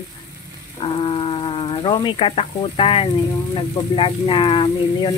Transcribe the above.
Romy Catacutan, yung nagbo-vlog na million.